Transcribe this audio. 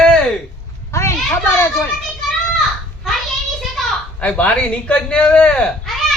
હવે એને ખબર જ હોય. આ બારી નીકળ ને હવે. અરે.